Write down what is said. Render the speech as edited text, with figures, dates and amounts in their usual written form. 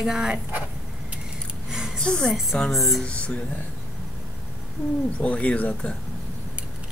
I got sunglasses. Stunners, look at that. Ooh, for all the haters out there.